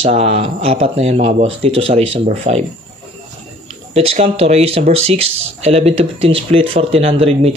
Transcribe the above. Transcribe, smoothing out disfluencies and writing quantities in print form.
Sa apat na yan, mga boss, dito sa race number 5. Let's come to race number 6, 11 to 15 split, 1400.